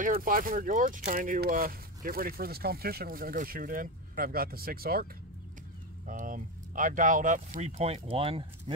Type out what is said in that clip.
Here at 500 yards, trying to get ready for this competition. We're gonna go shoot in. I've got the 6 ARC. I've dialed up 3.1.